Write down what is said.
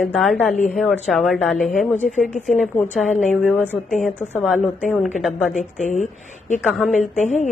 दाल डाली है और चावल डाले हैं। मुझे फिर किसी ने पूछा है, नए व्यूअर्स होते हैं तो सवाल होते हैं उनके डब्बा देखते ही, ये कहाँ मिलते हैं।